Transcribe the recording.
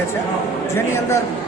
છે, જેની અંદર.